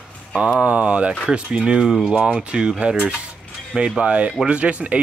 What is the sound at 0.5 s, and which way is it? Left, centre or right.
Speech, right.